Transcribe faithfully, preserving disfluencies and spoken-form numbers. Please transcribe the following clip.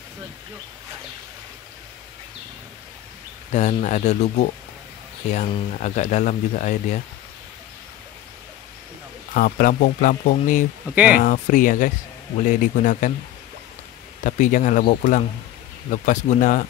Dan ada lubuk yang agak dalam juga air dia. Uh, pelampung-pelampung ni Okey. uh, free ya guys, boleh digunakan. Tapi janganlah bawa pulang. Lepas guna.